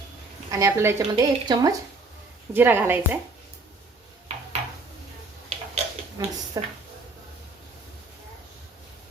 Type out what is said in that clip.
आणि आपल्याला याच्यामध्ये एक चम्मच जिरा घालायचा आहे. मस्त.